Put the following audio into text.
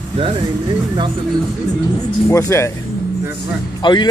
That ain't nothing to see. What's that? That right. Oh, you know.